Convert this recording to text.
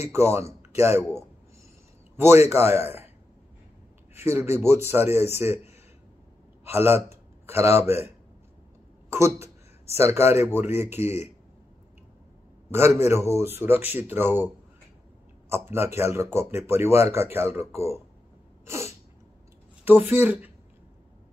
कौन क्या है वो एक आया है। फिर भी बहुत सारे ऐसे हालात खराब है। खुद सरकारें बोल रही है कि घर में रहो, सुरक्षित रहो, अपना ख्याल रखो, अपने परिवार का ख्याल रखो। तो फिर।